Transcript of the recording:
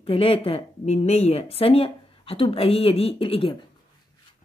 3 من 100 ثانية، هتبقى هي دي الإجابة.